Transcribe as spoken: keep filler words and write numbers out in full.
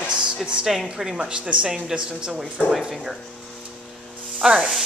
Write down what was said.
It's, it's staying pretty much the same distance away from my finger. All right.